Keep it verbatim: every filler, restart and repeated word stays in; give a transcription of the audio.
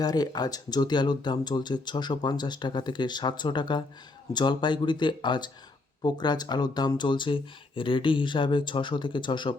বিহারে আজ জ্যোতি আলুর দাম চলছে ছশো পঞ্চাশ টাকা থেকে সাতশো টাকা। জলপাইগুড়িতে আজ পোখরাজ আলুর দাম চলছে রেডি হিসাবে ছশো থেকে ছশো।